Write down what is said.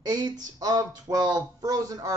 8 of 12 Frozen.